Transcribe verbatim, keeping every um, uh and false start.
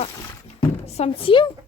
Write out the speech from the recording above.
Самців.